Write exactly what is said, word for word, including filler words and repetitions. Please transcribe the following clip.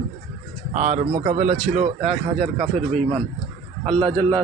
আর মোকাবেলা ছিল এক হাজার কাফের বেঈমান। আল্লাহ জাল্লাহ।